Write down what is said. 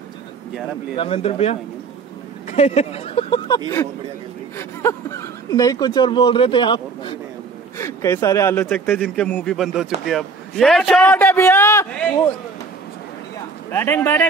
11 player. Ramendra भैया बहुत बढ़िया खेल रही है। नहीं कुछ और बोल रहे थे आप। कई सारे आलोचक थे जिनके मुंह भी बंद हो चुके हैं अब। ये शॉट है भैया। बैटिंग।